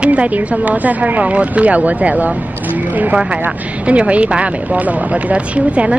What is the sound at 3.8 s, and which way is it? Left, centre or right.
Speech, right.